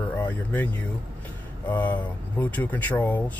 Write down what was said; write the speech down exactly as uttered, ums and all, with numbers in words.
Uh, your menu, uh, Bluetooth controls.